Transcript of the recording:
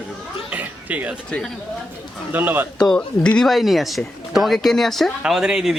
ঠিক আছে, ধন্যবাদ। তো দিদিভাই নিয়ে আসছে তোমাকে, কে নিয়ে আসছে? আমাদের এই দিদি।